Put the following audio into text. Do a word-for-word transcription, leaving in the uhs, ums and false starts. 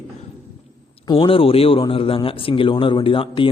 Owner ஒரே ஒரு owner தாங்க. சிங்கிள் ஓனர் வண்டி தான். டிஎன்.